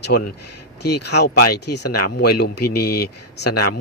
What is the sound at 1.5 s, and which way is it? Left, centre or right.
Speech, left.